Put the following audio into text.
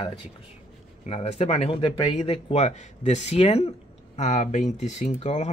Chicos. Nada, este maneja un DPI de 100 a 25. Vamos a